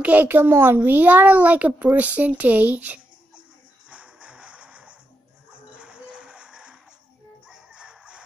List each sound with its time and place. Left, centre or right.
0.0 s a child's voice: right
3.9 s music: centre